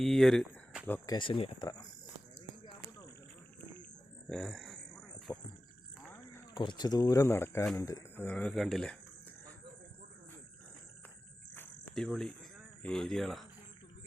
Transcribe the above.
ചെറിയൊരു ലൊക്കേഷൻ യാത്ര. അപ്പം കുറച്ച് ദൂരം നടക്കാനുണ്ട്. കണ്ടില്ലേ, അടിപൊളി ഏരിയകളാണ്.